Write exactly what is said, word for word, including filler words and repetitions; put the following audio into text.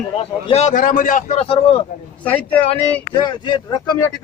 या घरामध्ये असणारं सर्व साहित्य आणि जे जे रक्कम या ठिकाणी.